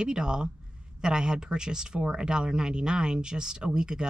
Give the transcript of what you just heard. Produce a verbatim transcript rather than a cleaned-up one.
Baby doll that I had purchased for a dollar ninety-nine just a week ago.